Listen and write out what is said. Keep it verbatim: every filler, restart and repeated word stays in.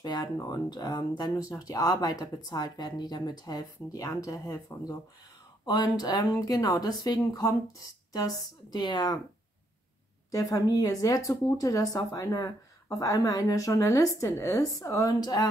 Werden und ähm, dann müssen auch die Arbeiter bezahlt werden, die da mithelfen, die Erntehelfer und so. Und ähm, genau, deswegen kommt das der, der Familie sehr zugute, dass auf einer, auf einmal eine Journalistin ist und ähm,